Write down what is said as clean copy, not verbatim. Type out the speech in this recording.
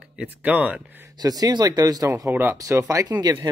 It's gone. So it seems like those don't hold up. So if I can give him